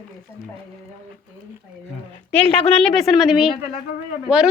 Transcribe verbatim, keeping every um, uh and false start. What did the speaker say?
तेल टाकून आणले बेसनमध्ये मी. वरून.